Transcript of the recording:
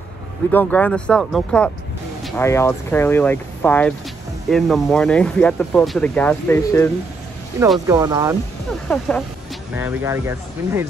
We gonna grind this out, no cap. All right, y'all, it's currently like 5 in the morning. We have to pull up to the gas station. You know what's going on. Man, we need